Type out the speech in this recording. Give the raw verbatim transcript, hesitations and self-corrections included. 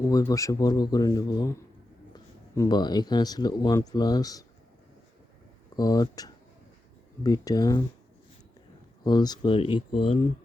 উভয় পাশে বর্গ করে নেব। বা এখানে ছিল one plus cot beta whole square equal।